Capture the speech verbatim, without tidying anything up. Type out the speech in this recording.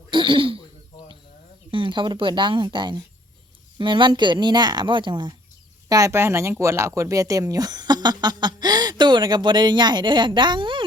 อืมเขาบ่ได้เปิดดังทางใต้นะ แม่นวันเกิดนี่นะบ่จังหวะ กลายไปหั่นน่ะยังกวดเหล้ากวดเบียร์เต็มอยู่ ตู้น่ะก็บ่ได้ใหญ่เด้ออยากดัง